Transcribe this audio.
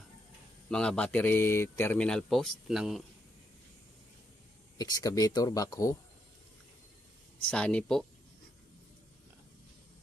Mga battery terminal post ng excavator backhoe. Sany po.